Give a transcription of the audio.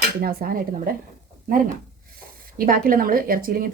പിന്നെ അവസാനമായിട്ട് നമ്മുടെ നാരങ്ങ. ഈ ബാക്കിയുള്ള നമ്മൾ ഇറച്ചിയിലിങ്ങനെ.